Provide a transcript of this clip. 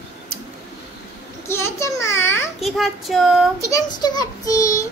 কি হয়েছে মা? কি খাচ্ছো? চিকেন স্টু খাচ্ছি।